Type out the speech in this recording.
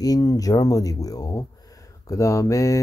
In Germany고요. 그 다음에.